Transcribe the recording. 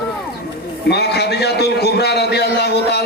মা খাদিজাতুল কুবরা রাদিয়াল্লাহু তাআলা।